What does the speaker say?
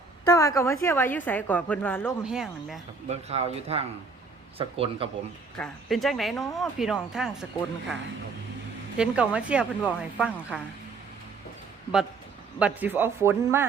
แต่ว่าก็มาเชียร์ว่าอยู่ไสก่อเพิ่นว่าลมแห้งนั่นแหม ครับเบิ่งข่าวอยู่ทางสกลครับผม ค่ะ เป็นจังไดเนาะพี่น้องทางสกลค่ะ ครับ เห็นเก่ามาเชียร์เพิ่นบอกให้ฟังค่ะ บัดสิเอาฝนมา